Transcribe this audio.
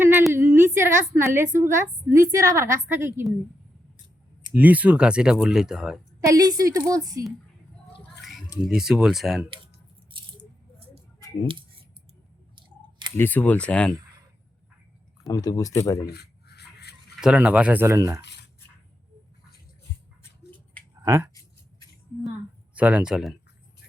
না নিচের গাছ না লেচুর গাছ, নিচের আবার গাছ থাকে কেমনি? লিচুর গাছ এটা বললেই তো হয়। তা লিচুই তো বলছি। লিচু বলছেন? হুম? লিচু বলছেন, আমি তো বুঝতে পারিনি। চলেন না বাসায় চলেন না। হ্যাঁ। না। চলেন চলেন।